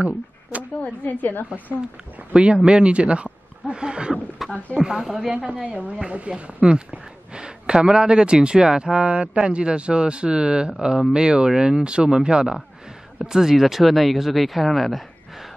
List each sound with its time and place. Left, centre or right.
0.0 s a sound: right
0.7 s a woman's voice: left
2.3 s speech: right
4.4 s speech: centre
5.3 s speech: right; by 15.0 s centre